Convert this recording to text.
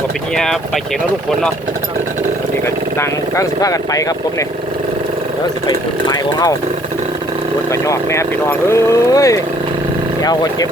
ก็เป็นเงียไปเขียงแล้วลูกคนเนาะ ตอนนี้ก็ดังก็สิพากันไปครับผมเนี่ย แล้วสิไปจุดหมายของเฮา ปวดปะยอกแน่พี่น้องเอ้ย เอวก็เจ็บ